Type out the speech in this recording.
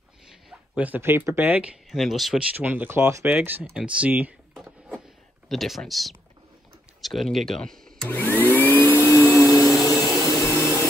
With the paper bag, and then we'll switch to one of the cloth bags and see the difference. Let's go ahead and get going.